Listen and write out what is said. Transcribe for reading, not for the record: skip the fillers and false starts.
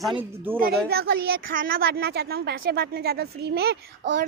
दूर हो जाए। गरीबों के लिए खाना बांटना चाहता हूँ, पैसे बांटना चाहता हूँ फ्री में और।